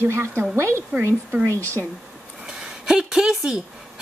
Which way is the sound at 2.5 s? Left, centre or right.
Centre.